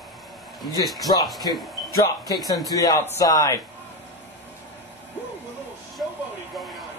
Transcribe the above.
He just drop kicks him to the outside. Woo, a little showboating going on.